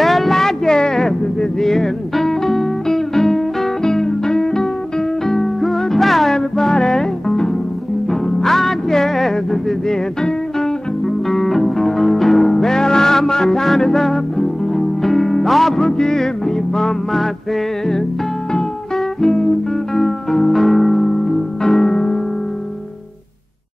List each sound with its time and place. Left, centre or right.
0.0 s a sound: centre
0.3 s music: centre
6.3 s music: centre
9.8 s music: left
11.2 s music: centre
15.7 s music: left
19.2 s music: centre